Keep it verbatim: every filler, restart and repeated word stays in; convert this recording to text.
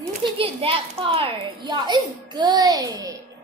You can get that part. Y'all, it's good.